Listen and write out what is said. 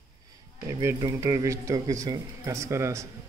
এই বেডরুমটার ভিতরেও কিছু কাজ করা আছে।